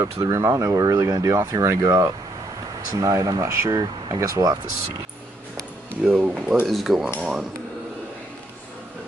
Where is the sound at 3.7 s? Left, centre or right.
Right.